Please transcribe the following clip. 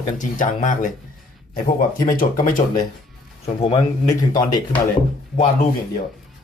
กันจริงจังมากเลย ไอ้พวกแบบที่ไม่จดก็ไม่จดเลย ส่วนผมมันนึกถึงตอนเด็กขึ้นมาเลย วาดรูปอย่างเดียว